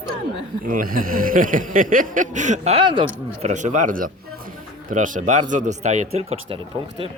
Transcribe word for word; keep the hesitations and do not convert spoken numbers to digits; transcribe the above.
A no, proszę bardzo. Proszę bardzo, dostaję tylko cztery punkty.